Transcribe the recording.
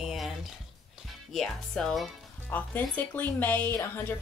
And yeah, so authentically made, 100%